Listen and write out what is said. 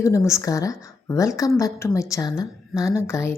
ನಮಸ್ಕಾರ, welcome back to my channel. ನಾನು ಗಾಯತ್ರಿ.